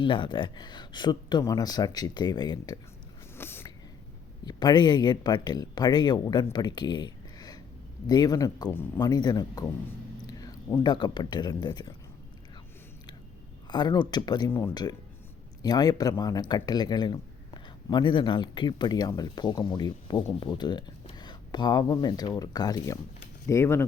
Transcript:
இல்லாத சுத்த மனசாட்சி தேவை என்று. பழைய ஏற்பாட்டில் பழைய உடன்படிக்கையை தேவனுக்கும் மனிதனுக்கும் உண்டாக்கப்பட்டிருந்தது. 613 நியாயப்பிரமாண கட்டளைகளிலும் மனிதனால் கீழ்ப்படியாமல் போகும்போது பாவம் என்ற ஒரு காரியம் தேவனுக்கும்.